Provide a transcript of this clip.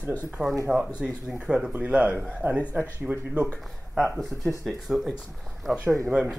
Incidence of coronary heart disease was incredibly low, and it's actually, when you look at the statistics, I'll show you in a moment.